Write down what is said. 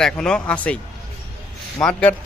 এখনও আছেই। মাঠগার্ড।